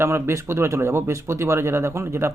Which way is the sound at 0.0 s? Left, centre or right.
Right.